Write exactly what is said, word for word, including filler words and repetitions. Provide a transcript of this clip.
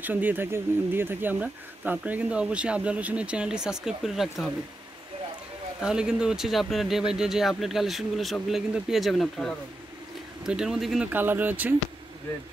দিয়ে থাকে দিয়ে থাকি আমরা। তো আপনারা কিন্তু অবশ্যই আফজাল হোসেনের চ্যানেলটি সাবস্ক্রাইব করে রাখতে হবে, তাহলে কিন্তু হচ্ছে যে আপনারা day by day যে আপলোড কালেকশনগুলো সবগুলো কিন্তু পেয়ে যাবেন আপনারা। তো এটার মধ্যে কিন্তু কালার রয়েছে। রেড।